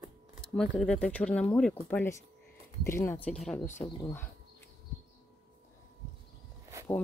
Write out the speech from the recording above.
Мы когда-то в Черном море купались, 13 градусов было.